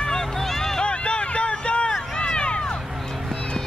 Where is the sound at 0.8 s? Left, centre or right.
Left.